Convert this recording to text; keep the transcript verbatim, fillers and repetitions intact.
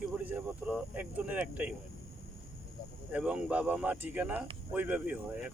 পরিচয়পত্র একজনের একটাই হয় এবং বাবা মা ঠিকানা ওইভাবেই হয়।